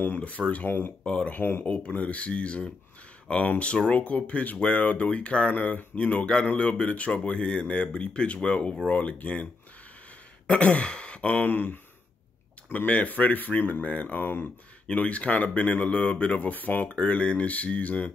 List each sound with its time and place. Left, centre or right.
0.0 s speech: left
1.0 s speech: left
1.3 s speech: left
1.6 s speech: left
11.3 s speech: left
14.9 s speech: left